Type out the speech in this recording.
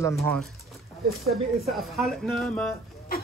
للنهار. لسه بقي سقف حلقنا ما.